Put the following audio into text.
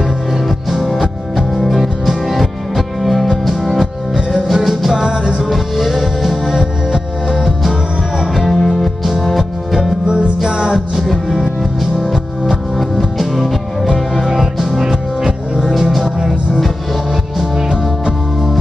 Everybody's waiting. Everybody's got a dream. Everybody's looking.